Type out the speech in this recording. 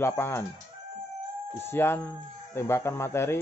Lapangan. Isian tembakan materi.